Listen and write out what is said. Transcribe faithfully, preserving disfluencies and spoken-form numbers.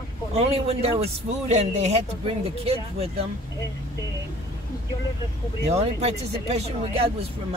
Only when there was food and they had to bring the kids with them. Este, yo les descubrí The only participation we got was from.